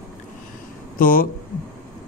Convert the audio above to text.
તો.